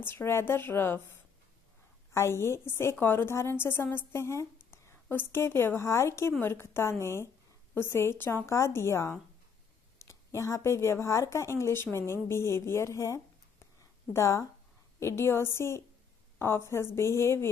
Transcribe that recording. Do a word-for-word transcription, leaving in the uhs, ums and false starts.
Rather rough. आइए इसे एक और उदाहरण से समझते हैं। उसके व्यवहार की मूर्खता ने उसे चौंका दिया। यहाँ पे व्यवहार का English meaning behaviour है। The idiocy of his behaviour.